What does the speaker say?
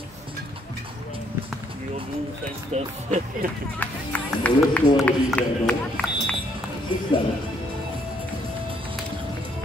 We all do the same stuff. And the risk away these angles. 6-7.